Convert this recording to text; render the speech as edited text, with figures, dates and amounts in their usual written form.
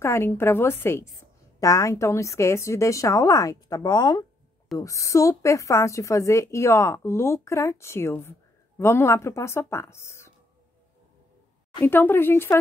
Carinho pra vocês, tá? Então, não esquece de deixar o like, tá bom? Super fácil de fazer e, ó, lucrativo. Vamos lá pro passo a passo. Então, pra gente fazer